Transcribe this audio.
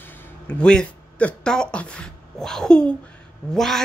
With the thought of why